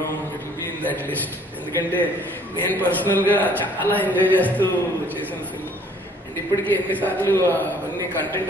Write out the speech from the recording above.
It will be in that list. ఎందుకంటే నేను పర్సనల్గా చాలా ఎంజాయ్ చేస్తూ చేసిన ఫిల్మ్. అండ్ ఇప్పటికీ ఎన్నిసార్లు అవన్నీ కంటెంట్.